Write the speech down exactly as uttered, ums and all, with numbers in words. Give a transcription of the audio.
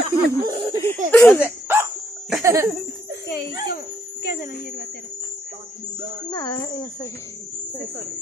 Hace. ¿Qué, cómo, qué hacen las hierbateras? Nada, ella se, se corre.